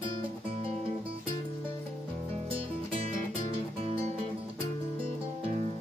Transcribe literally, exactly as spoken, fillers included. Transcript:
(no speech)